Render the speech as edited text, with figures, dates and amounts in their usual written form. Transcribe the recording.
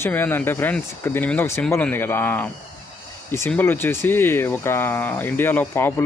విషయం ఏంటంటే ఫ్రెండ్స్, దీని మీద ఒక సింబల్ ఉంది కదా, ఈ సింబల్ వచ్చేసి ఒక ఇండియాలో పాపులర్.